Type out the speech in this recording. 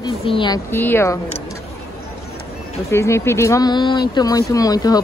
Aqui, ó. Vocês me pediram muito, muito, muito.